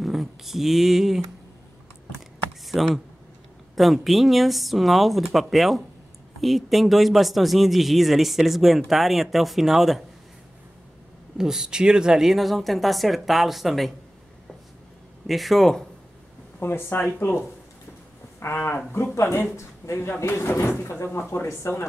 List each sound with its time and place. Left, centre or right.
0.0 s speech: centre
2.1 s typing: centre
3.7 s speech: centre
11.3 s speech: centre
15.2 s speech: centre
16.5 s speech: left
18.4 s speech: left
19.1 s speech: left